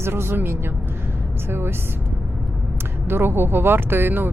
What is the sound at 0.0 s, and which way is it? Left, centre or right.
Speech, right.